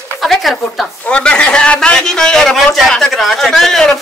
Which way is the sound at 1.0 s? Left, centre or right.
Centre.